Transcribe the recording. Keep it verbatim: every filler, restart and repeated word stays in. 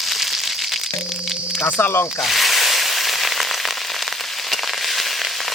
কাঁচা লঙ্কা।